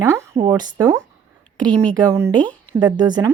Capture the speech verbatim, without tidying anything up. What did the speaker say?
ఓట్స్తో క్రీమీగా ఉండే దద్దోజనం.